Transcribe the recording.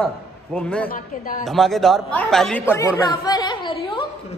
वो हमने धमाकेदार पहली परफॉर्मेंस। है हरिओम।